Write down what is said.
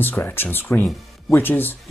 Scratch on screen, which is